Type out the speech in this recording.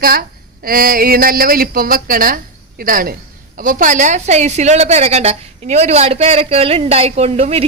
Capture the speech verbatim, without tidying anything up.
ഈ നല്ല വലിപ്പം വെക്കണ ഇതാണ്. അപ്പൊ പല സൈസിലുള്ള പേരക്ക കണ്ട, ഇനി ഒരുപാട് പേരക്കകൾ ഉണ്ടായിക്കൊണ്ടും.